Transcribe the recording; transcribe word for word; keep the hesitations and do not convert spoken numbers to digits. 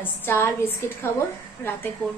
চা আর বিস্কিট খাবো, রাতে করবো।